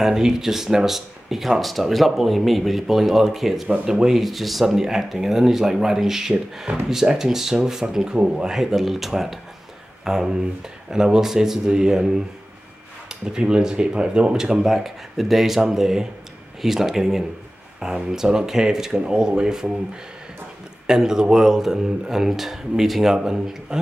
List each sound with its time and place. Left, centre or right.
0.0 s speech: centre
3.6 s speech: right
3.9 s speech: centre
4.2 s speech: centre
8.5 s speech: centre
13.2 s speech: right
20.8 s speech: centre